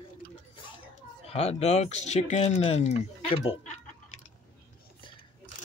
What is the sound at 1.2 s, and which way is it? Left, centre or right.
Speech, left.